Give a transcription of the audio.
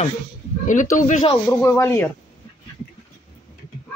Или ты убежал в другой вольер?